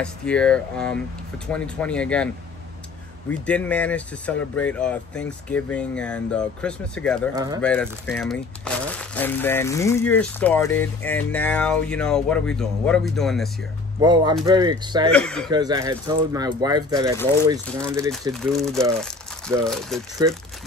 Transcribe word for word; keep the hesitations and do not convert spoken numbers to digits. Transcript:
Last year, um, for twenty twenty again, we did manage to celebrate uh, Thanksgiving and uh, Christmas together, Uh-huh. right, as a family. Uh-huh. And then New Year started, and now, you know, what are we doing? What are we doing this year? Well, I'm very excited because I had told my wife that I've always wanted to do the the, the trip.